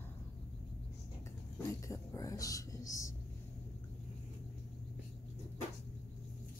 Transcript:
Makeup brushes.